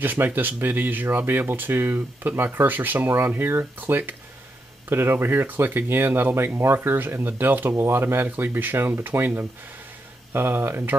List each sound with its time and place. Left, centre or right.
0.0 s speech: right